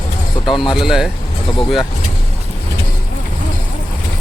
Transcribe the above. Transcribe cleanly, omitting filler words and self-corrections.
So town मारलेलं आहे, आता बघूया.